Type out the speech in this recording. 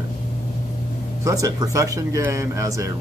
So that's it. Perfection Game as a